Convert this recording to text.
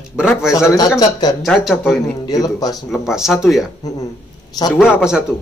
Berat Faisal ini cacat kan? Cacat toh ini. Dia gitu. Lepas. Lepas satu ya? Satu. Dua apa satu?